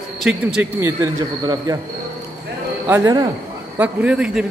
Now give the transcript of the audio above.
Çektim çektim yeterince fotoğraf, gel. Alara bak buraya da gidebiliriz.